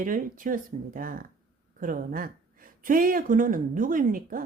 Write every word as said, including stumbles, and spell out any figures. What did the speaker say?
죄를 지었습니다. 그러나 죄의 근원은 누구입니까?